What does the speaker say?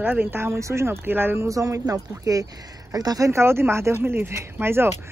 Lavei, não tava muito sujo não, porque lá eu não usou muito não, porque aqui tá fazendo calor demais, Deus me livre. Mas, ó,